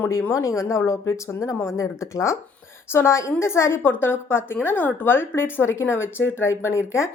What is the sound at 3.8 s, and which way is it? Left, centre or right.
A woman's voice, left.